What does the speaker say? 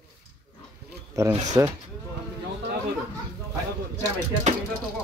Birinchisi.